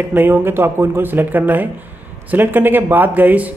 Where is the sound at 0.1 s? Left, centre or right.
Right.